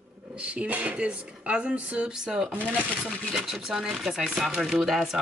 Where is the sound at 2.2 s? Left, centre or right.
Centre.